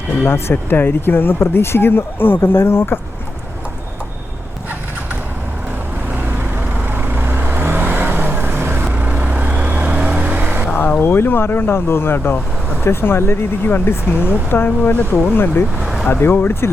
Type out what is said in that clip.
എല്ലാം സെറ്റായിരിക്കുമെന്ന് പ്രതീക്ഷിക്കുന്നു. നമുക്കെന്തായാലും നോക്കാം. ഓയിൽ മാറിയോണ്ടാന്ന് തോന്നുന്നു കേട്ടോ. അത്യാവശ്യം നല്ല രീതിക്ക് വണ്ടി സ്മൂത്തായ പോലെ തോന്നുന്നുണ്ട്. അധികം ഓടിച്ചില്ല.